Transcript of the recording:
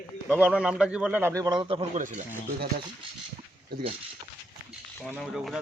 বাবু, আপনার নামটা কি বললেন? আপনি বন দপ্তর ফোন করেছিলেন? একটু এখানে আসুন, এদিকে আসুন। আমার নাম রঘুনাথ।